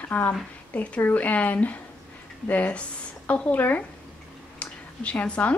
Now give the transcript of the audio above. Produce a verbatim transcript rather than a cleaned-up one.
Um, they threw in this a holder of Chansung.